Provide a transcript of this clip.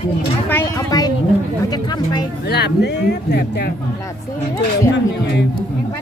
เอาไปเอาไปเอาจะค้ำไป ลาบแซ่บแซ่บจ้ะ ลาบแซ่บ เจอทำยังไง